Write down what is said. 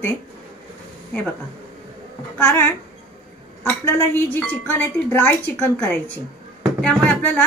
हे बघा, कारण आपल्याला ही जी चिकन आहे ती ड्राय चिकन करायची, त्यामुळे आपल्याला.